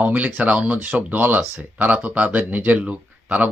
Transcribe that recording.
আওয়ামী লীগ ছাড়া অন্য যেসব দল আছে তারা তো তাদের নিজের লোক, তারা।